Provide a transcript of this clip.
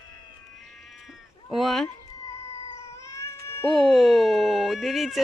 О. О, дивіться.